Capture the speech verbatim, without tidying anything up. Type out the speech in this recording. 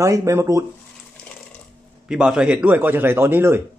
ใบมะกรูด พี่บ่าวใส่เห็ดด้วยก็จะใส่ตอนนี้เลย